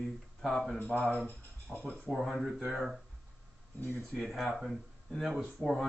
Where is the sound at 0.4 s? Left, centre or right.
Centre.